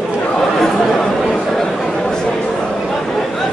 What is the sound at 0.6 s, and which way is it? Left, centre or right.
Chatter, centre.